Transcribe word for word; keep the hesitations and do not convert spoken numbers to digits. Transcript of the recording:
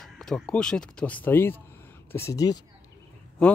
Кто кушает, кто стоит, кто сидит.